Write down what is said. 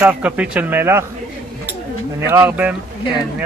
עכשיו כפית של מלח, זה נראה הרבה, כן.